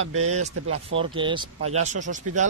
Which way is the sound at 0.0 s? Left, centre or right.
Right.